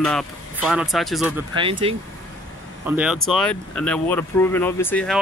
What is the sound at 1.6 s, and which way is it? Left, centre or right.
Speech, centre.